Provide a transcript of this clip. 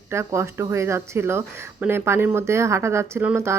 কষ্ট হয়ে যাচ্ছিল, মানে পানির মধ্যে হাঁটা যাচ্ছিল না।